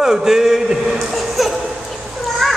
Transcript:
Hello, dude.